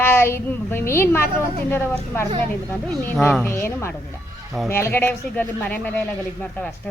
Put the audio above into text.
ಇದು ಮೀನು ಮಾತ್ರ ಒಂದು ತಿನ್ನೋರ ಹೊರ್ತು ಮರದ ಮೇಲೆ ನಿಂತ್ಕೊಂಡು ಇನ್ನೇನು ಏನು ಮಾಡೋದಿಲ್ಲ. ಮೇಲ್ಗಡೆ ಗಲೀಜು, ಮನೆ ಮೇಲೆ ಎಲ್ಲ ಗಲೀಜು ಮಾಡ್ತಾವೆ ಅಷ್ಟೇ.